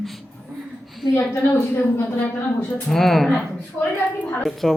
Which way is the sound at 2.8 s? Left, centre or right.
Centre.